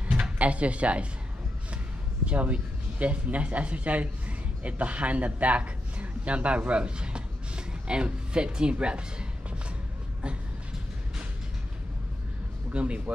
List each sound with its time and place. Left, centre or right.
0.4 s speech: right
2.2 s speech: right
12.7 s speech: right